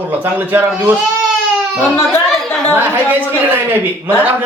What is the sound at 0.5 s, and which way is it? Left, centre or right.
Speech, right.